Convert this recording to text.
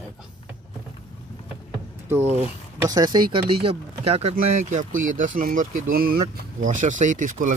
तो बस ऐसे ही कर लीजिए। अब क्या करना है कि आपको ये 10 नंबर के दोनों नट वॉशर सहित इसको लगा।